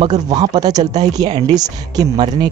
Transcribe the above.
मगर वहां पता चलता है कि एंड्रिस के मरने।